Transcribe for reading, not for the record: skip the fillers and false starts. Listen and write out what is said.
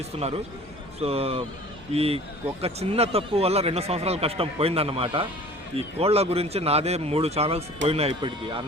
ఇస్తున్నారు. సో ఈ ఒక్క చిన్న తప్పు వల్ల 2 సంవత్సరాల కష్టం పోయిందన్నమాట. ఈ కోళ్ల గురించి నాదే 3 ఛానల్స్ పోయినాయి ఇప్పటికీ.